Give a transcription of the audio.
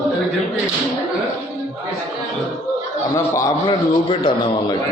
గెలిపి. అన్న, పాంప్లెట్ చూపెట్టన్న వాళ్ళకి.